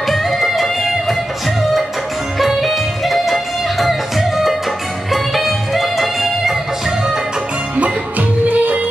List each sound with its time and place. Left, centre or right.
0.0 s music: centre
2.3 s music: centre
7.7 s music: right